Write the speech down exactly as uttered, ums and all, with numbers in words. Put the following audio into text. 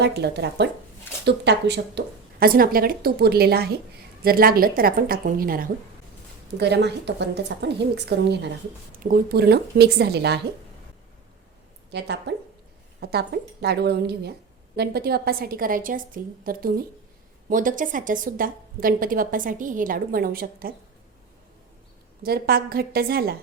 वाटलं तर आपण तूप टाकू शकतो. अजून आपल्याकडे तूप उरलेलं आहे, जर लागलं तर आपण टाकून घेणार आहोत. गरम आहे तोपर्यंतच आपण हे मिक्स करून घेणार आहोत. गूळ पूर्ण मिक्स झालेला आहे. यात आपण आता आपण लाडू वळवून घेऊया. गणपती बाप्पासाठी करायचे असतील तर तुम्ही मोदकच्या साच्यातसुद्धा गणपती बाप्पासाठी हे लाडू बनवू शकतात. जर पाक घट्ट झाला.